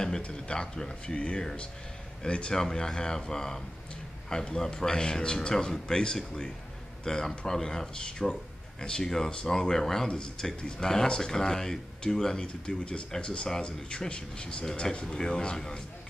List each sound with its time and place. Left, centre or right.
0.3 s a man's voice: left